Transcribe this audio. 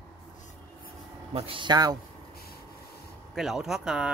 Mặt sau cái lỗ thoát.